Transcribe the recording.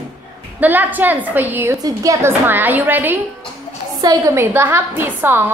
The last chance for you to get the smile. Are you ready? Say with me the happy song.